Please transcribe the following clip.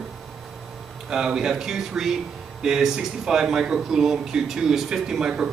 We have Q3 is 65 microcoulomb, Q2 is 50 microcoulomb.